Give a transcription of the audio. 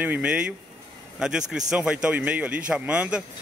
O e-mail, na descrição vai estar o e-mail ali, já manda.